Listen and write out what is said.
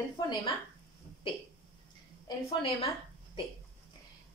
El fonema T. El fonema T.